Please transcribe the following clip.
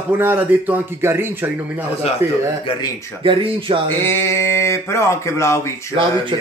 Saponara, detto anche Garrincha, rinominato da te, eh. Garrincha. Garrincha. E però anche Vlahovic. Vlahovic.